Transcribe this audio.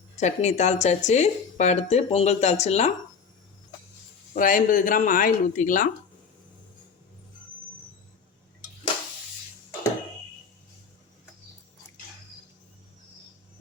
சட்னி தாளிச்சாச்சு. இப்போ அடுத்து பொங்கல் தாளிச்சிடலாம். ஒரு 50 கிராம் ஆயில் ஊற்றிக்கலாம்.